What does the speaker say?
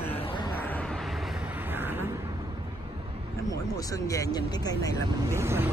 Rất là lạ lắm. Mỗi mùa xuân về nhìn cái cây này là mình biết là mùa.